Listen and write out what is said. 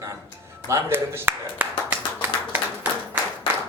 మామిడి హరికృష్ణ గారు.